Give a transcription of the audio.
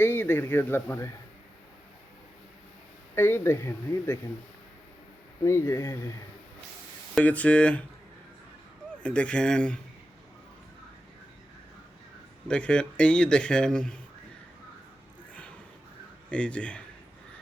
এই দেখেন কি লাফ মারে। এই দেখেন, এই দেখেন, এই যে, এই যে গেছে। দেখেন, দেখেন, এই দেখেন, এই যে।